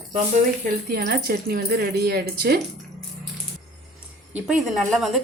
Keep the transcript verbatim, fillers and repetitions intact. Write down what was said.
ரொம்பவே ஹெல்த்தியான சட்னி வந்து ரெடி ஆகிடுச்சு. இப்போ இது நல்லா வந்து.